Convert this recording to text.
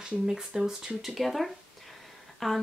Actually mix those two together.